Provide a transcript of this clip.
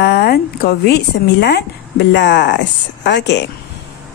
COVID-19. Okey.